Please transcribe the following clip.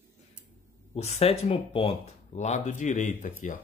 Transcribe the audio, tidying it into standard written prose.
O sétimo ponto, lado direito aqui, ó.